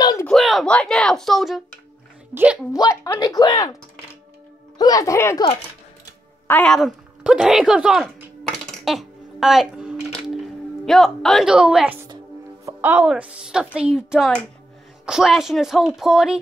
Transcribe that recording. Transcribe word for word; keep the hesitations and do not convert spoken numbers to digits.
On the ground right now, soldier. Get right on the ground. Who has the handcuffs? I have them. Put the handcuffs on him. Eh, all right. You're under arrest for all the stuff that you've done. Crashing this whole party.